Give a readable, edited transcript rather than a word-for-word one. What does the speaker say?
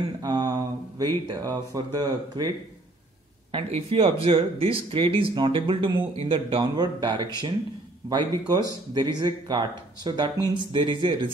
Weight for the crate. And if you observe, this crate is not able to move in the downward direction. Why? Because there is a cart. So that means there is a